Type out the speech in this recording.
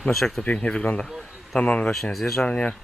Zobaczcie, jak to pięknie wygląda. Tam mamy właśnie zjeżdżalnię.